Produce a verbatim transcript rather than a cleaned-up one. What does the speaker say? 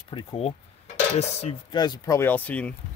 Pretty cool. This, you guys have probably all seen.